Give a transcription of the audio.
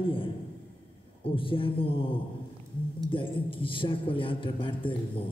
O siamo in chissà quale altra parte del mondo?